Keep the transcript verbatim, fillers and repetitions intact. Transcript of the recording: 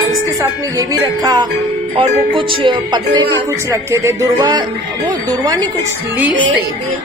इसके साथ में ये भी रखा और वो कुछ पत्ते भी कुछ रखे थे, दुर्वा, वो दुर्वा नहीं, कुछ लीव्स थे।